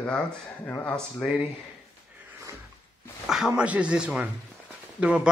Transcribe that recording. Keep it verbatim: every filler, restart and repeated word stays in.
It out and asked the lady, how much is this one? The